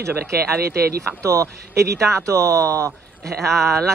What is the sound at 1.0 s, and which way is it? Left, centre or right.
Speech, right.